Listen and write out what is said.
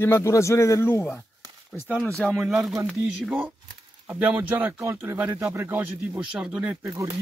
Di maturazione dell'uva, quest'anno siamo in largo anticipo, abbiamo già raccolto le varietà precoci tipo Chardonnay e Pecorino.